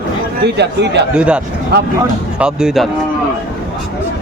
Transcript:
দুইটা, দুইটা। দুই দাঁত, সব দুই দাঁত।